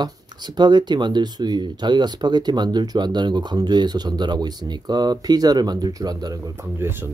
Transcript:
자기가 스파게티 만들 줄 안다는 걸 강조해서 전달하고 있습니까? 피자를 만들 줄 안다는 걸 강조해서.